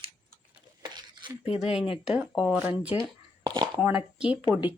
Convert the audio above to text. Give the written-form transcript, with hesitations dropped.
അപ്പോൾ ഇത് കഴിഞ്ഞിട്ട് ഓറഞ്ച് ഉണക്കി.